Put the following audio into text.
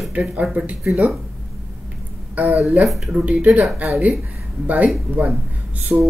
Shifted our particular left rotated our array by 1. So